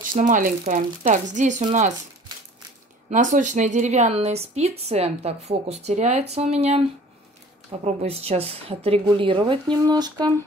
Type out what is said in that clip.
Маленькая. Так, здесь у нас носочные деревянные спицы. Так, фокус теряется у меня. Попробую сейчас отрегулировать немножко.